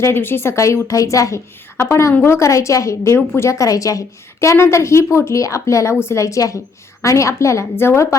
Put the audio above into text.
दिवशी सकाळी उठायचं आहे, आपण आंघोळ करायची आहे, देवपूजा करायची आहे. त्यानंतर ही पोटली आपल्याला उचलायची आहे आणि आपल्याला जवळपास.